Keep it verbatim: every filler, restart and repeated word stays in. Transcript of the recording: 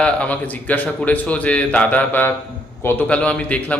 আমাকে জিজ্ঞাসা করেছো যে দাদা, বা গতকালও আমি দেখলাম।